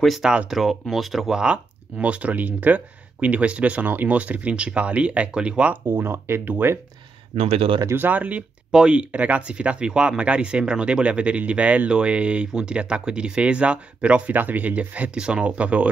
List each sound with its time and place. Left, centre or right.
0.2 s speech: centre
0.5 s speech: centre
1.4 s speech: centre
5.9 s speech: right
7.9 s speech: right
8.7 s speech: centre